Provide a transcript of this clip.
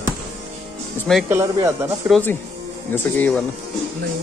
इसमें एक कलर भी आता है ना फिरोजी, जैसे कि ये वाला। नहीं।